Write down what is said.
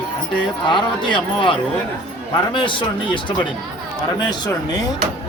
అంటే పార్వతీ అమ్మవారు పరమేశ్వరుణ్ణి ఇష్టపడింది. పరమేశ్వరుణ్ణి.